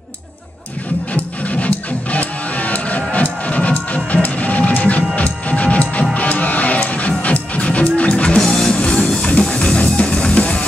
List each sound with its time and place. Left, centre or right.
1.1 s music: left
8.5 s music: centre